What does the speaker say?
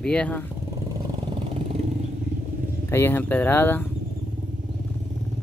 Vieja, calles empedradas.